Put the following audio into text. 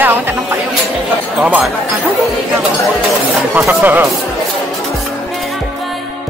Orang tak nampak you. Tak nampak eh?